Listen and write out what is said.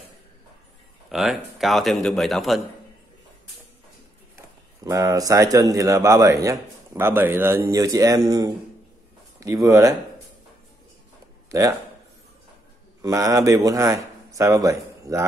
Đấy, cao thêm được 7-8 phân. Mà size chân thì là 37 nhé. 37 là nhiều chị em đi vừa đấy. Đấy ạ. Mã B42 size 37, giá.